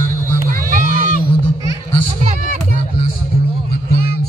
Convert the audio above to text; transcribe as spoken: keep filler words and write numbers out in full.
Dari Obama, poin untuk Asko dua belas sepuluh, empat poin.